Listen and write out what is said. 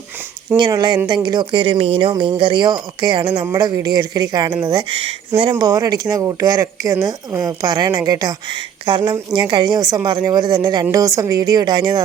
ഇങ്ങനെയുള്ള എന്തെങ്കിലുമൊക്കെ ഒരു മീനോ മീൻകറിയോ ഒക്കെയാണ് നമ്മുടെ വീഡിയോയിൽ കൂടി കാണുന്നത്. അന്നേരം ബോറടിക്കുന്ന കൂട്ടുകാരൊക്കെ ഒന്ന് പറയണം കേട്ടോ. കാരണം ഞാൻ കഴിഞ്ഞ ദിവസം പറഞ്ഞ പോലെ തന്നെ 2 ദിവസം വീഡിയോ ഇടാഞ്ഞത്.